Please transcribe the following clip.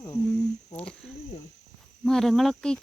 മരങ്ങളൊക്കെ ഈ